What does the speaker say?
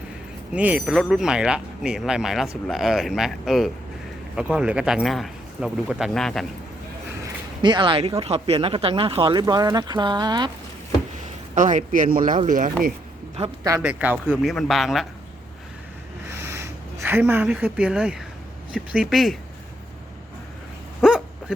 นี่เป็นรถรุ่นใหม่ละนี่ลายใหม่ล่าสุดละเออเห็นไหมเออ แล้วก็เหลือกระจังหน้า เราไปดูกระจังหน้ากัน นี่อะไรที่เขาถอดเปลี่ยนนะกระจังหน้าถอดเรียบร้อยแล้วนะครับ อะไรเปลี่ยนหมดแล้วเหลือนี่พับจานเบรกเก่าคือแบบนี้มันบางละ ใช้มาไม่เคยเปลี่ยนเลย14 ปี เฮ้ย